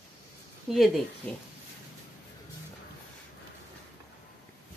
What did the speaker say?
ये देखिए।